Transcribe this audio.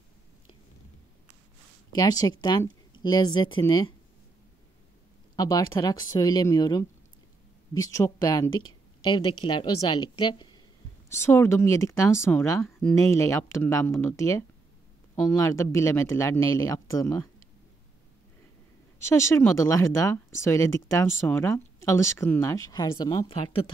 Gerçekten lezzetini abartarak söylemiyorum. Biz çok beğendik. Evdekiler özellikle sordum yedikten sonra neyle yaptım ben bunu diye. Onlar da bilemediler neyle yaptığımı. Şaşırmadılar da söyledikten sonra, alışkınlar her zaman farklı.